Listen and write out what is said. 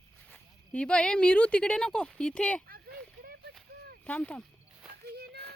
ही बघ, ए मिरू, तिकडे नको, इथे. थांब थांब.